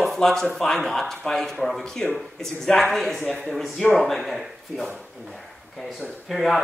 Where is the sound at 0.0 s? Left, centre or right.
Centre.